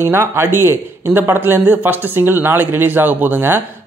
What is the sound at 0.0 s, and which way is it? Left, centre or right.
Speech, right.